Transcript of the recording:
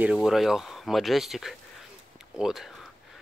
Дереву Royal Majestic. Вот.